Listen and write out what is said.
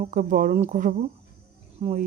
ওকে বরণ করব। ওই।